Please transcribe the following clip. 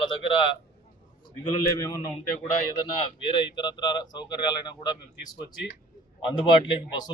దగ్గర దిగులు ఏమన్నా ఉంటే కూడా ఏదైనా వేరే ఇతరత్ర సౌకర్యాలైనా కూడా మేము తీసుకొచ్చి అందుబాటులోకి బస్సులు.